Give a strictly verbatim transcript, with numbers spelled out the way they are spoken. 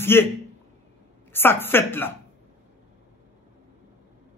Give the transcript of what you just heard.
Ça fait là.